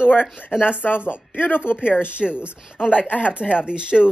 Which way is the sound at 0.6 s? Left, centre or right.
Left.